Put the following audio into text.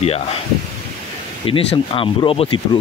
Ya. Ini sing ambruk apa dibruk?